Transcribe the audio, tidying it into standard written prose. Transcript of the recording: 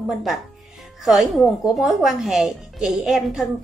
Minh bạch. Khởi nguồn của mối quan hệ chị em thân.